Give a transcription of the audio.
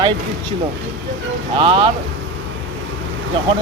Light দিচ্ছিল। আর যখন